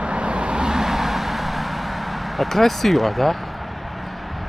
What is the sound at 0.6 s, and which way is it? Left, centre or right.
Vehicle, centre.